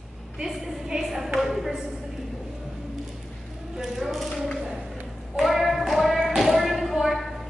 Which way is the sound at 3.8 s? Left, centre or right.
Centre.